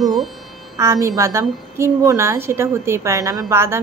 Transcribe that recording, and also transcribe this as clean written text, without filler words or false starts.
আমি বাদাম কিনবো না সেটা হতেই পারে না। আমার বাদাম।